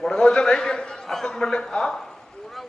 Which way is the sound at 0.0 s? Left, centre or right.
Centre.